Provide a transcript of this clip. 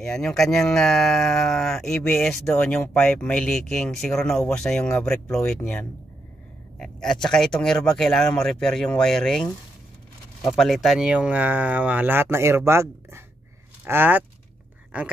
Ayan, yung kanyang ABS doon, yung pipe may leaking. Siguro naubos na yung brake fluid niyan. At saka itong airbag, kailangan ma-repair yung wiring. Mapalitan yung lahat ng airbag. At ang